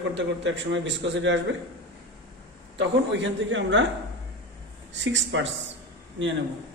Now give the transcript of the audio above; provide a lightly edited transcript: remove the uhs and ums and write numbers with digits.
করতে করতে একসময় ভিসকসিটি আসবে, তখন ওইখান থেকে আমরা 6 পার্টস নিয়ে নেব।